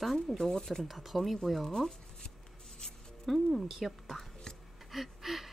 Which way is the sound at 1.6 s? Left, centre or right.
Centre.